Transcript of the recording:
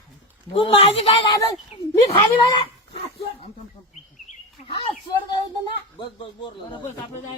तू माझी काय गाणं मी खाली बघा. हात सोड, हात सोड गं ना. बस बस बोर. बस आपलं.